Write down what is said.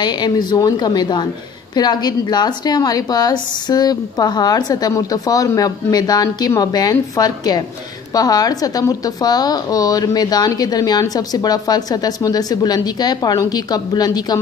Amazon का मैदान। फिर आगे लास्ट है हमारे पास पहाड़, सतह मुर्तफ़ा और मैदान के माबैन फ़र्क है। पहाड़, सतह मुर्तफ़ा और मैदान के दरमियान सबसे बड़ा फ़र्क सतह समुद्र से बुलंदी का है। पहाड़ों की बुलंदी कम।